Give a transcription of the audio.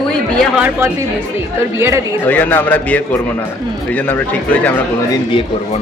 তুই বিয়ে হওয়ার পর তুই বুঝবি, তোর বিয়েটা দিয়ে দেবো। ওই জন্য আমরা বিয়ে করবো না, ওই জন্য আমরা ঠিক করেছি আমরা কোনোদিন বিয়ে করবো না।